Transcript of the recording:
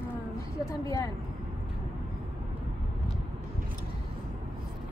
Yo también.